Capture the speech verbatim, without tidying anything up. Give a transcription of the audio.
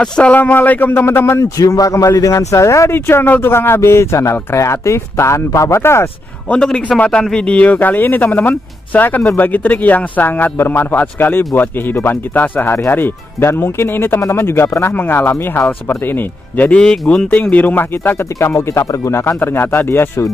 Assalamualaikum teman-teman, jumpa kembali dengan saya di channel Tukang A B, channel kreatif tanpa batas. Untuk di kesempatan video kali ini teman-teman, saya akan berbagi trik yang sangat bermanfaat sekali buat kehidupan kita sehari-hari. Dan mungkin ini teman-teman juga pernah mengalami hal seperti ini. Jadi gunting di rumah kita ketika mau kita pergunakan ternyata dia sudah